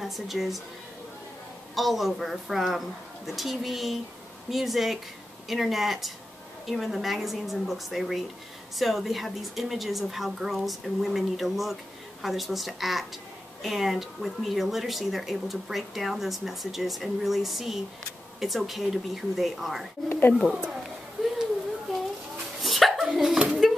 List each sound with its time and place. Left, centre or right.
0.0 s a woman's voice: centre
1.8 s a woman's voice: centre
20.1 s speech: left
22.6 s a sound: centre